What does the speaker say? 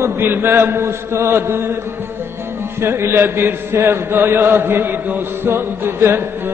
Bilmem ustadır. Şöyle bir sevdaya hey dost saldı dert.